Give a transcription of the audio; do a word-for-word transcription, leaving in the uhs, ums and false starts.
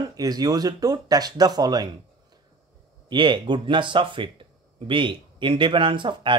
Is used to test the following. A. Goodness of fit. B. Independence of.